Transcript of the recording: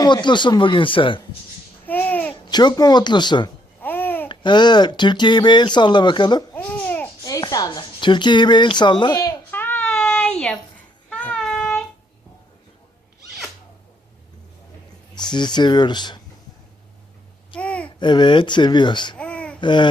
Mutlusun bugün sen? Çok mu mutlusun? Evet, Türkiye'yi bir el salla bakalım. El salla. Türkiye'yi bir el salla. Hi yap. Hi. Sizi seviyoruz. Evet, seviyoruz.